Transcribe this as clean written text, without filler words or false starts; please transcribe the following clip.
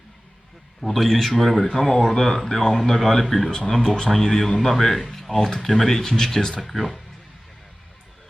Burada yenişi göremedik ama orada devamında galip geliyor sanırım 97 yılında ve altın kemeri ikinci kez takıyor.